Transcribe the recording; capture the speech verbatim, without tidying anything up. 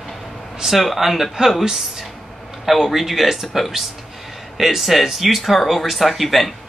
So on the post, I will read you guys the post. It says, used car overstock event.